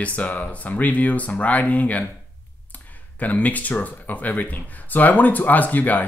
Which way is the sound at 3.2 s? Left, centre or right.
Left.